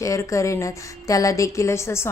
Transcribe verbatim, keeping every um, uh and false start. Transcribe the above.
Share करेनच. त्याला देखील असं.